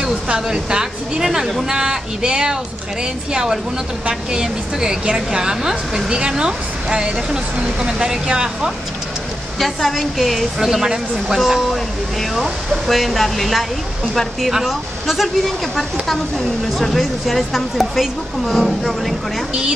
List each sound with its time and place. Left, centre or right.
0.0 s a woman's voice: centre
4.1 s a woman's voice: centre
9.6 s speech: centre